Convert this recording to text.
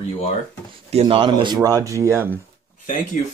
You are. The anonymous Raw GM. Thank you.